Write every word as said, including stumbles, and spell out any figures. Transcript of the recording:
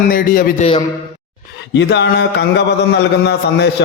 നേടിയ വിജയം. ഇതാണ് കങ്കപഥം നൽകുന്ന സന്ദേശം.